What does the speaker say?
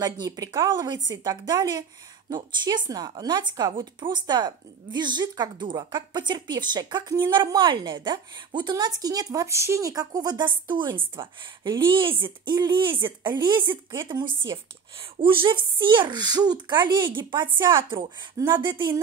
Над ней прикалывается и так далее. Ну, честно, Надька вот просто визжит как дура, как потерпевшая, как ненормальная, да? Вот у Надьки нет вообще никакого достоинства. Лезет и лезет, лезет к этому Севке. Уже все ржут коллеги по театру над этой